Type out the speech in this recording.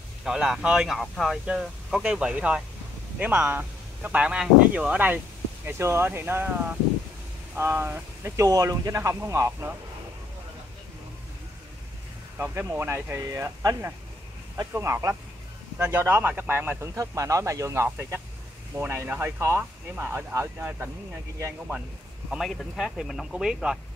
Gọi là hơi ngọt thôi chứ có cái vị thôi. Nếu mà các bạn ăn trái dừa ở đây ngày xưa thì nó chua luôn chứ nó không có ngọt nữa. Còn cái mùa này thì ít nè, ít có ngọt lắm. Nên do đó mà các bạn mà thưởng thức mà nói mà dừa ngọt thì chắc mùa này là hơi khó, nếu mà ở tỉnh Kiên Giang của mình. Còn mấy cái tỉnh khác thì mình không có biết rồi.